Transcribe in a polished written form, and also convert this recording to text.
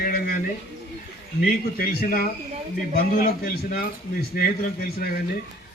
చేయడం కానీ, మీకు తెలిసిన, మీ బంధువులకు తెలిసిన, మీ స్నేహితులకు తెలిసినా కానీ.